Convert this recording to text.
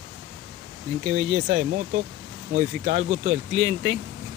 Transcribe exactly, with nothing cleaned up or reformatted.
Miren qué belleza de moto, modificada al gusto del cliente.